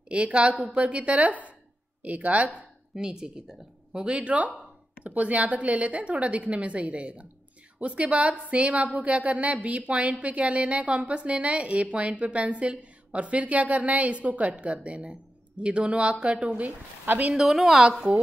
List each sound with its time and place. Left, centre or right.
0.1 s speech: right
2.9 s a woman's voice: centre
17.0 s speech: right
17.3 s a woman's voice: centre